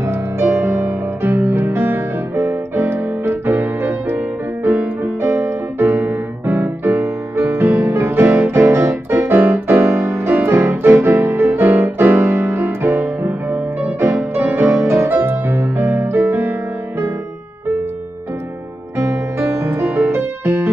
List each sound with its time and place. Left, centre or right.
0.0 s music: right
4.6 s music: right
5.0 s music: right
5.4 s music: right
7.8 s piano: right
12.9 s music: right
13.9 s music: right
18.9 s music: right
20.2 s music: right